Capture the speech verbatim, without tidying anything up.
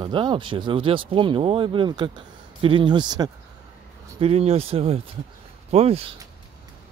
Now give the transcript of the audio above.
Да, вообще? Вот я вспомнил, ой, блин, как перенесся, перенесся в это. Помнишь?